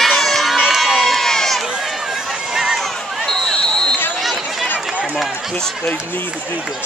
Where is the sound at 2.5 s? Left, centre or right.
Centre.